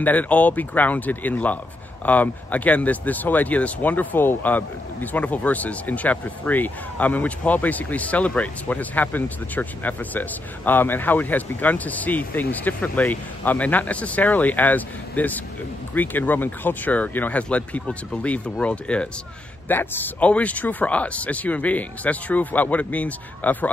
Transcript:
That it all be grounded in love. Again, this whole idea, these wonderful verses in chapter 3, in which Paul basically celebrates what has happened to the church in Ephesus, and how it has begun to see things differently, and not necessarily as this Greek and Roman culture, has led people to believe the world is. That's always true for us as human beings. That's true of what it means for